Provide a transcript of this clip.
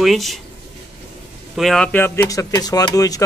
Inch. तो यहाँ पे आप देख सकते हैं 2.25 इंच का।